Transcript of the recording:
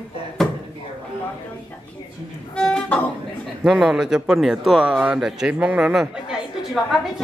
Hnub no lawv cov poj niam tuaj nram tsev Hmoob no na.